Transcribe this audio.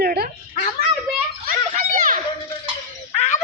আমার।